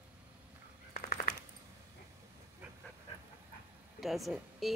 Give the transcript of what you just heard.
Doesn't